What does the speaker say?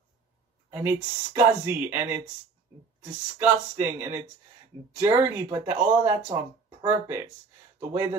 And it's scuzzy, and it's disgusting, and it's dirty, but all of that's on purpose. The way that